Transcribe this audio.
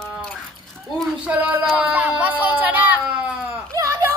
Umshalala.